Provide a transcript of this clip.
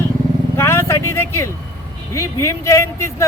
काळासाठी देखील ही भीम जयंतीच.